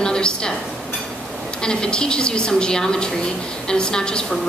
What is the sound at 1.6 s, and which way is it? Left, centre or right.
A woman's voice, centre.